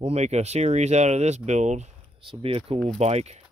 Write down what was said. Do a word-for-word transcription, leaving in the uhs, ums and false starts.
We'll make a series out of this build. This will be a cool bike.